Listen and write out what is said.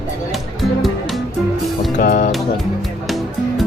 Pagka kuan.